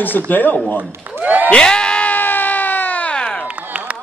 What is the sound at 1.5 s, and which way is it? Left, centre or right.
Crowd, centre.